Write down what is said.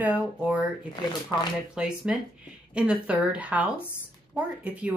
Or if you have a prominent placement in the third house, or if you